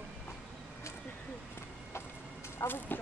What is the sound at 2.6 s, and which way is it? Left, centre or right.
Speech, left.